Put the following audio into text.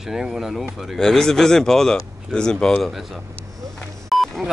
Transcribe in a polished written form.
Ich bin irgendwo in Hannover, Digga. Ja, wir sind Paula. Wir sind Paula. Besser.